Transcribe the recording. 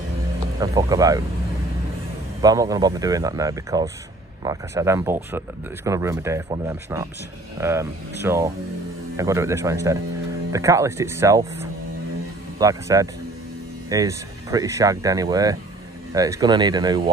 and fuck about. But I'm not going to bother doing that now because, like I said, them bolts, it's going to ruin my day if one of them snaps. So I'm going to do it this way instead. The catalyst itself, like I said, is pretty shagged anyway. It's going to need a new one.